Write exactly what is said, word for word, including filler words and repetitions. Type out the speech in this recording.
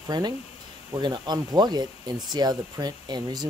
Printing. We're gonna unplug it and see how the print and resume.